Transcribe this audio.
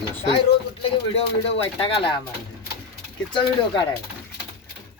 काय रोज उठलं की व्हिडिओ व्हिडिओ, वैताग आला आम्हाला. कितचा व्हिडिओ काढायला.